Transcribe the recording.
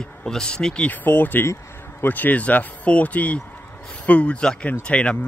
Or the Sneaky 40, which is 40 foods that contain a